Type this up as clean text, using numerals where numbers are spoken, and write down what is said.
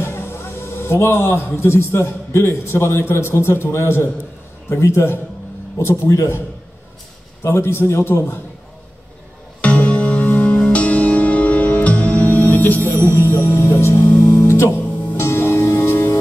Pomalá, vy, kteří jste byli třeba na některém z koncertů na jaře, tak víte, o co půjde. Tahle píseň je o tom, že je těžké uhlídat hlídače. Kdo hlídá hlídače?